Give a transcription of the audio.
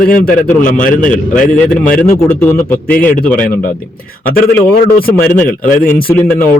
ഏതെങ്കിലും തരത്തിലുള്ള മരുന്നുകൾ, അതായത് ഇദ്ദേഹത്തിന് മരുന്ന് കൊടുത്തു എന്ന് പ്രത്യേകം എടുത്തു പറയുന്നുണ്ട് ആദ്യം. അത്തരത്തിൽ ഓവർഡോസ് മരുന്നുകൾ, അതായത് ഇൻസുലിൻ തന്നെ.